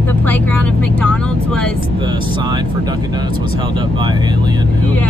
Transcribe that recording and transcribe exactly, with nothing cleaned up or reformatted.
The playground of McDonald's was... The sign for Dunkin' Donuts was held up by Alien. Yeah.